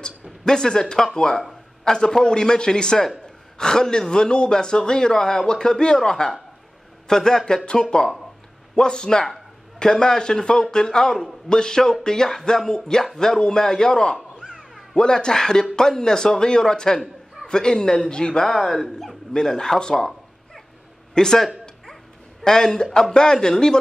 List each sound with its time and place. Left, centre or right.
0.0 s speech: centre
14.4 s a sound: centre
15.0 s speech: centre
18.7 s speech: centre
21.1 s a man's voice: centre